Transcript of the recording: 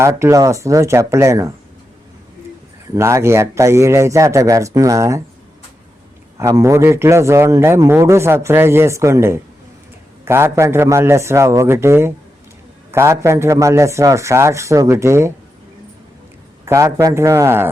షార్ట్లో వస్తుందో చెప్పలేను. నాకు ఎట్ట వీలైతే అట్ట పెడుతున్నా. ఆ మూడిట్లో చూడండి, మూడు సబ్స్క్రైబ్ చేసుకోండి. కార్పెంటర్ మల్లేశ్వరరావు ఒకటి, కార్పెంటర్ మల్లేశ్వరరావు షార్ట్స్ ఒకటి, కార్పెంటర్.